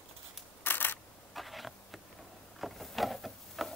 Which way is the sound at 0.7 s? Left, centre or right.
Left.